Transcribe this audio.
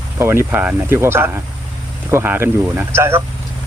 ภาวนิพพานนะที่เขาหากันอยู่นะ อาจารย์ครับ